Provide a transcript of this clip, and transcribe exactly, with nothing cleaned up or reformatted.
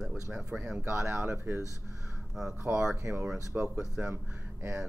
That was meant for him, got out of his uh, car, came over and spoke with them, and